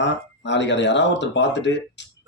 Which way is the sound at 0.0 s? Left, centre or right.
Left.